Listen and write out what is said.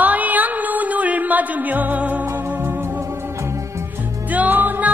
하얀 눈을 맞으며.